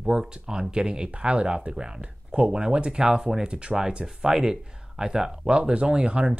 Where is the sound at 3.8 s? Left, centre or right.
Centre.